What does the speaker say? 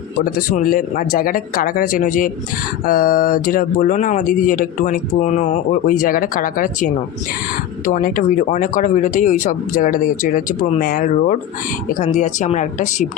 ওটাতে শুনলে। আর জায়গাটা কারা কারা চেনো, যে যেটা বললো না আমার দিদি, যেটা একটুখানি পুরোনো, ওই জায়গাটা কারা কারা চেনো? তো অনেকটা ভিডিও, অনেক কটা ভিডিওতেই ওই সব জায়গাটা দেখেছো। এটা হচ্ছে পুরো ম্যাল রোড। এখান দিয়ে যাচ্ছি আমরা একটা শিফট।